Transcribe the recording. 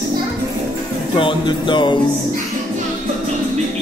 On the nose.